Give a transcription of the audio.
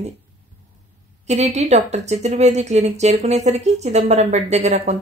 Kireeti doctor Chaturvedi clinic చేరుకునేసరికి Chidambaram bed దగ్గర కొంత